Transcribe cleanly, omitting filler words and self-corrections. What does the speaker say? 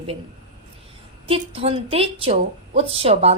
তিষ্ঠন্তে চ উৎসবান।